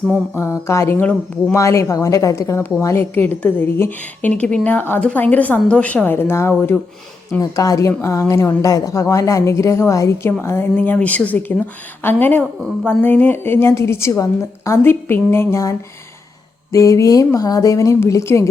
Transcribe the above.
കാര്യങ്ങളും പൂമാലയും ഭഗവാന്റെ കഴുത്തിൽ കിടന്ന പൂമാലയൊക്കെ എടുത്ത് തരികയും എനിക്ക് പിന്നെ അത് ഭയങ്കര സന്തോഷമായിരുന്നു ആ ഒരു കാര്യം അങ്ങനെ ഉണ്ടായത്. ഭഗവാന്റെ അനുഗ്രഹമായിരിക്കും എന്ന് ഞാൻ വിശ്വസിക്കുന്നു. അങ്ങനെ വന്നതിന് ഞാൻ തിരിച്ച് വന്ന് അതിൽ പിന്നെ ഞാൻ ദേവിയെയും മഹാദേവനെയും വിളിക്കുമെങ്കിലും.